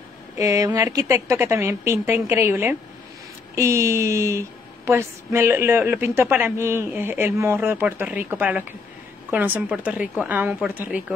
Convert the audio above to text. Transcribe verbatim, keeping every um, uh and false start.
Eh, un arquitecto que también pinta increíble. Y pues me lo, lo, lo pintó para mí, el morro de Puerto Rico. Para los que conocen Puerto Rico, amo Puerto Rico.